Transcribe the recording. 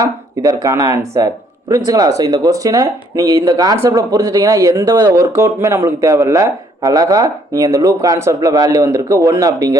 இதற்கான ஆன்சர். புரிஞ்சுங்களா? ஸோ இந்த கொஸ்டினை நீங்கள் இந்த கான்செப்டில் புரிஞ்சுட்டீங்கன்னா எந்த வித ஒர்க் அவுட்டுமே நம்மளுக்கு தேவையில்ல. அழகாக நீங்கள் இந்த லூப் கான்செப்டில் வேல்யூ வந்திருக்கு 1 அப்படிங்கிற.